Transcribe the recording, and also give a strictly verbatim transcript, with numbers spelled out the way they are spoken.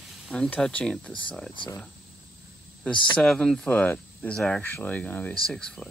I'm touching it this side, so the seven foot is actually gonna be six foot.